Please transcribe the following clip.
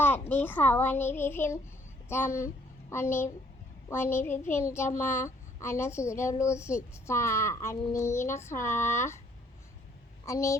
วัสดีค่ะ วันนี้พี่พิมพ์จะมาอ่านหนังสือดรุศึกษาอันนี้นะคะ อันนี้